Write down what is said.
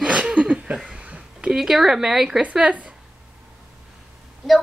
Can you give her a Merry Christmas? Nope.